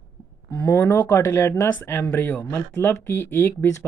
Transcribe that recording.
मोनोकॉटिलेडनस embryo मतलब कि एक बीज।